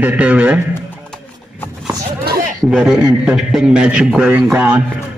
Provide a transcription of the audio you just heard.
देते हुए। Very interesting match going on.